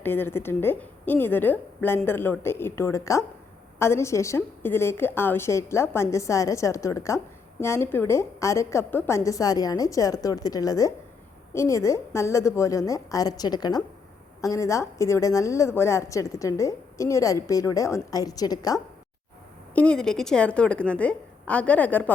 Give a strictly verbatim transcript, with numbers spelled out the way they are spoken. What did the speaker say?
ചെയ്തെടുത്തിട്ടുണ്ട്. ഇനി ഇതൊരു ബ്ലെൻഡറിലോട്ട് ഇട്ട് കൊടുക്കാം. അതിനുശേഷം ഇതിലേക്ക് ആവശ്യമായിട്ടുള്ള പഞ്ചസാര ചേർത്ത് കൊടുക്കാം. ഞാനിപ്പോൾ ഇവിടെ അര കപ്പ് പഞ്ചസാരയാണ് ചേർത്ത് കൊടുത്തിട്ടുള്ളത്. ഇനി ഇത് നല്ലതുപോലെ ഒന്ന് അരച്ചെടുക്കണം. അങ്ങനെ ഇതാ ഇതിവിടെ നല്ലതുപോലെ അരച്ചെടുത്തിട്ടുണ്ട്. ഇനി ഒരു അരിപ്പയിലൂടെ ഒന്ന് അരിച്ചെടുക്കാം. ഇനി ഇതിലേക്ക് ചേർത്ത് കൊടുക്കുന്നത് അഗർ അഗർ.